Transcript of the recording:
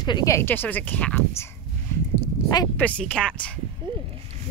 Get dressed up as a cat. A pussy cat.